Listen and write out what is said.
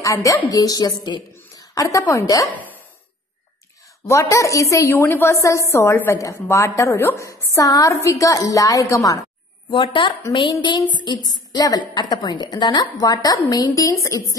And gaseous state. അടുത്ത point, water is a universal solvent. Water ഒരു സാർവിക ലായകമാണ്. Water maintains its level. അടുത്ത point എന്താണ്? Water maintains its